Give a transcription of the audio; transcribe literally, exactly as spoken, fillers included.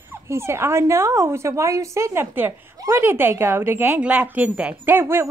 He said, I know. So why are you sitting up there? Where did they go? The gang left, didn't they? They went.